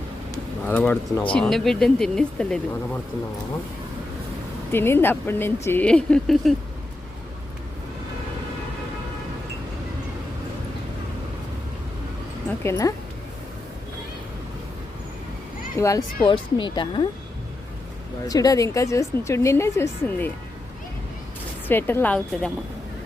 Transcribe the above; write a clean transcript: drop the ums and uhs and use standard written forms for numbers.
బాధపడుతున్నావా? చిన్న బిడ్డను తిన్నిస్తలేదు. బాధపడుతున్నావా? తినింది అప్పటి నుంచి. ఓకేనా? ఇవాళ స్పోర్ట్స్ మీటా? చూడు, అది ఇంకా చూస్తుంది చూడు, నిన్నే చూస్తుంది. స్వెటర్ లాగుతుందమ్మా.